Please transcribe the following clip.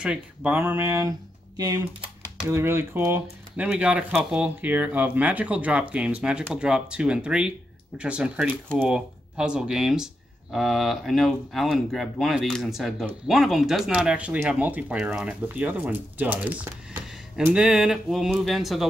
Trick Bomberman game. Really, really cool. Then we got a couple here of Magical Drop games, Magical Drop 2 and 3, which are some pretty cool puzzle games. I know Alan grabbed one of these and said the one of them does not actually have multiplayer on it, but the other one does. And then we'll move into the